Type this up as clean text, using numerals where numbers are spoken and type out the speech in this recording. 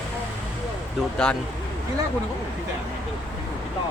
ดุดัน ที่แรกคุณนึกว่าอู่พี่แสงไงเป็นอู่พี่ต้อ